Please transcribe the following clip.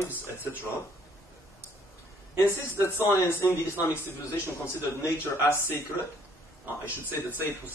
Etc., insists that science in the Islamic civilization considered nature as sacred. I should say that Sayyid.